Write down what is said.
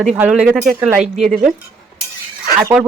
যদি ভালো লেগে থাকে একটা লাইক দিয়ে দেবে। আর পর।